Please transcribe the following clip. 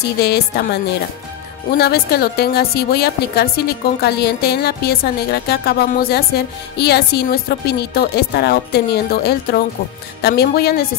De esta manera. Una vez que lo tenga así, voy a aplicar silicón caliente en la pieza negra que acabamos de hacer y así nuestro pinito estará obteniendo el tronco. También voy a necesitar